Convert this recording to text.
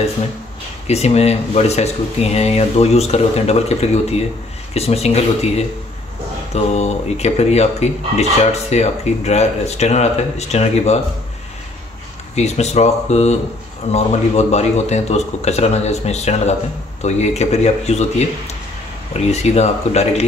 इसमें किसी में बड़े साइज़ की होती हैं या दो यूज़ कर रहे होते हैं, डबल कैपिलरी होती है, किसी में सिंगल होती है। तो ये कैपिलरी आपकी डिस्चार्ज से आपकी ड्राई स्ट्रेनर आता है। स्ट्रेनर के बाद क्योंकि इसमें सुराख नॉर्मली बहुत बारीक होते हैं तो उसको कचरा ना जाए, इसमें स्ट्रेनर लगाते हैं। तो ये कैपिलरी आपकी यूज़ होती है और ये सीधा आपको डायरेक्टली।